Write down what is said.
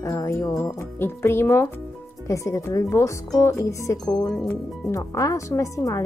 Io ho il primo, che è il segreto del bosco, il secondo, no, ah, sono messi male.